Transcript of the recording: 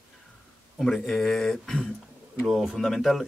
Hombre, lo fundamental.